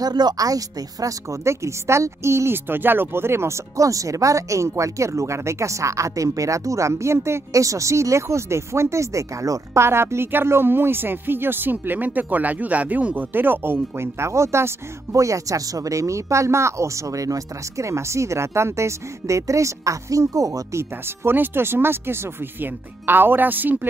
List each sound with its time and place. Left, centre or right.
1.3 s speech: right
2.5 s speech: right
13.9 s speech: right
15.1 s speech: right
17.7 s speech: right
21.3 s speech: right